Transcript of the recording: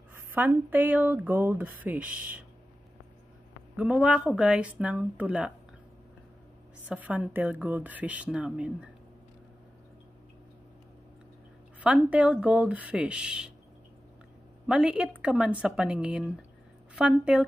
Fantail goldfish. Gumawa ako guys ng tula sa fantail goldfish namin. Fantail goldfish. Maliit ka man sa paningin, fantail.